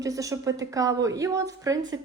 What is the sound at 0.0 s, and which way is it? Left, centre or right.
Speech, centre.